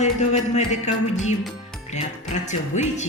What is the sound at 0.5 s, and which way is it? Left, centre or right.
Music, left.